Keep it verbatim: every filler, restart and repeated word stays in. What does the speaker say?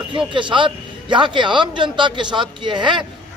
के साथ, यहाँ के आम जनता के साथ किए हैं।